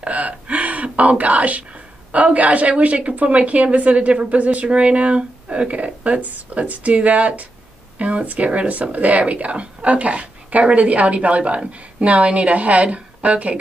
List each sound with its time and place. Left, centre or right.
0.0 s gasp: right
2.8 s speech: right